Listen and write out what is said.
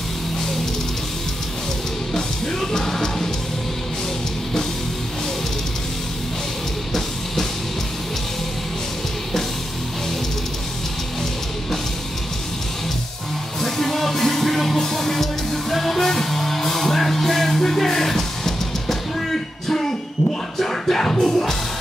Hit 'em up! Thank you all for you beautiful fucking ladies and gentlemen. Last chance to dance. 3, 2, 1, turn down for what?